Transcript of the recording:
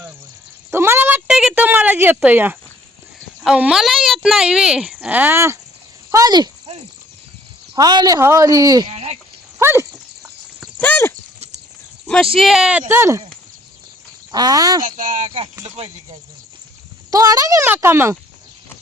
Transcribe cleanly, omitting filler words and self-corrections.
तुम्हाला वाटतंय की तुम्हाला येतं या? अहो, मला येत नाही वे. आ होली होली होली होली, चल म्हशी, चल. आ. आता घातलं पाहिजे काय? तोडा की मका मग.